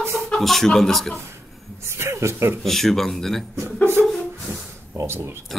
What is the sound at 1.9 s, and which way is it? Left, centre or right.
Speech, right.